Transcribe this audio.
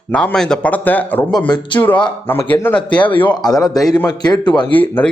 நாம் இந்த படத்தை ரொம்ப மெச்சூராக நமக்கு என்னென்ன தேவையோ அதெல்லாம் தைரியமாக கேட்டு வாங்கி.